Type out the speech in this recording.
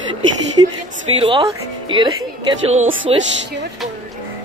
Speed walk? You gonna get your little swish? Too much work.